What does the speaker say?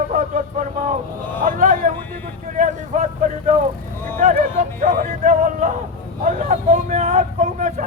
হেফাজত ফরমাও। আল্লাহ, ইহুদি গোষ্ঠীর হিফাজত করে দাও, ইটারে ধ্বংস করে দাও আল্লাহ। আল্লাহ, কওমে আদ, কওমে।